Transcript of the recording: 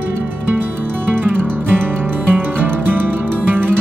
(no speech)